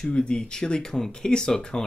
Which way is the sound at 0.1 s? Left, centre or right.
Left.